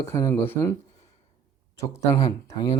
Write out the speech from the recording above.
하는 것은 적당한, 당연한.